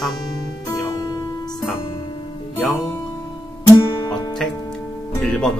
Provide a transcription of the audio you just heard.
3, 0, 3, 0 attack 1번.